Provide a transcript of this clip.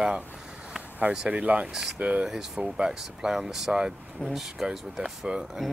About how he said he likes his fullbacks to play on the side, which goes with their foot, and